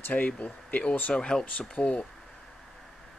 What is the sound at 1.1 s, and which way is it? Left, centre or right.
Speech, centre.